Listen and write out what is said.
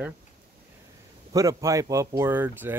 Put a pipe upwards.